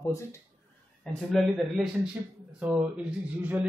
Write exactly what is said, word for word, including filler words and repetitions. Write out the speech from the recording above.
Composite. And similarly the relationship, so it is usually